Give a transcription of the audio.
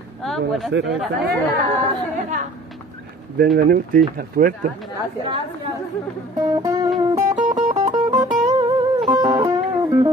Ah, buonasera. Buonasera. Benvenuti a Puerto. Gracias.